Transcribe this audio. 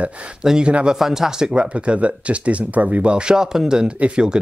And you can have a fantastic replica that just isn't very well sharpened, and if you're good